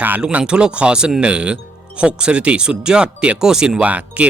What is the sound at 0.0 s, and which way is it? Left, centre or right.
Speech, centre.